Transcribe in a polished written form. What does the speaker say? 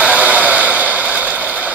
(no speech)